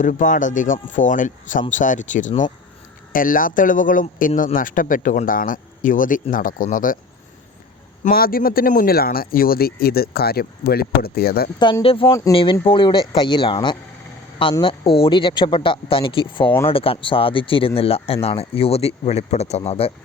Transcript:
ഒരുപാടധികം ഫോണിൽ സംസാരിച്ചിരുന്നു. എല്ലാ തെളിവുകളും ഇന്ന് നഷ്ടപ്പെട്ടുകൊണ്ടാണ് യുവതി നടക്കുന്നത്. മാധ്യമത്തിന് മുന്നിലാണ് യുവതി ഇത് കാര്യം വെളിപ്പെടുത്തിയത്. തന്റെ ഫോൺ നിവിൻ പോളിയുടെ കയ്യിലാണ്. അന്ന് ഓടി രക്ഷപ്പെട്ട തനിക്ക് ഫോണെടുക്കാൻ സാധിച്ചിരുന്നില്ല എന്നാണ് യുവതി വെളിപ്പെടുത്തുന്നത്.